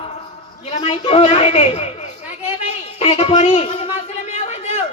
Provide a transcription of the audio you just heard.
हिला माहिती ओ, माहिती. काय गे बाई? काय का पोरी? म्हणजे मावशीला मी आवाज देऊ.